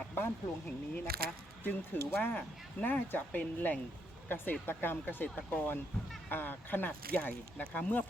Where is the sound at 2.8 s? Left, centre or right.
Left.